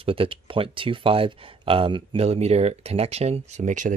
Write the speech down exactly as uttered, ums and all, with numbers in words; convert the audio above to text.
With a point two five um, millimeter connection, so make sure that